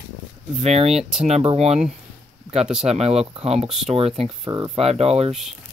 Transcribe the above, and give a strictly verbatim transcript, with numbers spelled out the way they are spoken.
Variant to number one. Got this at my local comic book store, I think for five dollars.